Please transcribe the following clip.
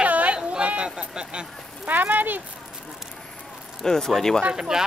ยๆอู้ ป้ามาดิ เออ สวยดีว่ะ กันยา